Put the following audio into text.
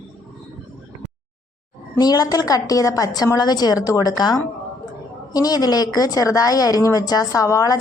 നീളത്തിൽ കട്ട് ചെയ്ത പച്ചമുളക് ചേർത്ത് കൊടുക്കാം. ഇനി ഇതിലേക്ക് ചെറുതായി അരിഞ്ഞു വെച്ച സവാള.